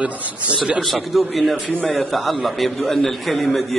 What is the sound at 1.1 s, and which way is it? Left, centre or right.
A man's voice, centre.